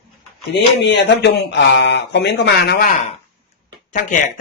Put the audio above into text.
ทีนี้มีท่านผู้ชมคอมเมนต์เข้ามานะว่า ช่างแขก